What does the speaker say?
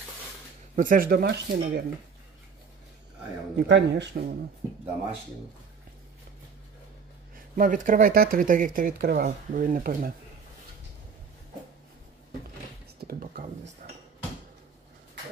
Ну це ж домашнє, мабуть. А я воно Ну, звісно, воно. Домашнє. Ма, відкривай татові так, як ти відкривав, бо він не пойме. Я тобі бокал дістав.